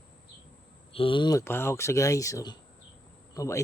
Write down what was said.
Magpahawak sa guys. Oh. Mabait.